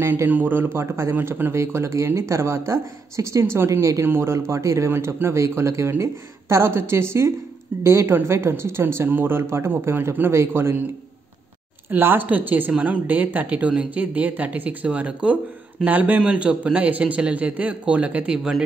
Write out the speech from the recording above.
9, 10 3 రోజుల పాటు 10 ml చొప్పున 1000 కోళ్ళకి ఇవ్వండి. తర్వాత 16, 17, 18 3 రోజుల పాటు 20 ml చొప్పున 1000 కోళ్ళకి ఇవ్వండి. తర్వాత వచ్చేసి డే 25, 26, 27 3 రోజుల పాటు 30 ml చొప్పున 1000 కోళ్ళు. లాస్ట్ వచ్చేసి మనం డే 32 నుంచి డే 36 వరకు 40 ml చొప్పున ఎసెన్షియల్ ఆయిల్స్ అయితే కోళ్ళకైతే ఇవ్వండి.